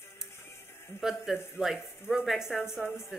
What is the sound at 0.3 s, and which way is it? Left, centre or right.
Music, left.